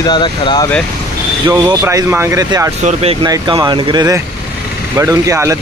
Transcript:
ज़्यादा ख़राब है। जो वो प्राइस मांग रहे थे 800 रुपये एक नाइट का मांग रहे थे, बट उनकी हालत।